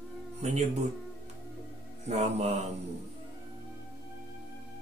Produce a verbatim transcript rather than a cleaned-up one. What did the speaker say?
Menyebut namamu.